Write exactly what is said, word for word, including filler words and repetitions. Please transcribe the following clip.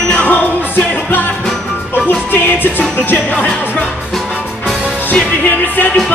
The whole cell block was dancing to the jailhouse rock. Shifty Henry said.